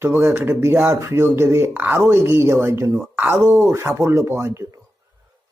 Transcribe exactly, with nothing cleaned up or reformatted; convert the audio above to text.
তোমাকে একটা বিরাট সুযোগ দেবে আরও এগিয়ে যাওয়ার জন্য, আরও সাফল্য পাওয়ার জন্য।